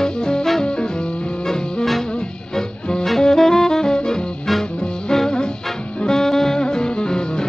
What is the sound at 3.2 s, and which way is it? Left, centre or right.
Saxophone, centre.